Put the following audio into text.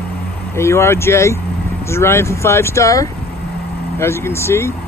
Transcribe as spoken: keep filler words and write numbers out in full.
Here you are, Jay. This is Ryan from Five Star. As you can see,